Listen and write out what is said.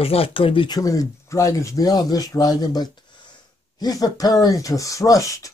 There's not going to be too many dragons beyond this dragon, but he's preparing to thrust.